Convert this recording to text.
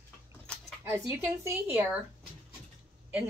As you can see here, in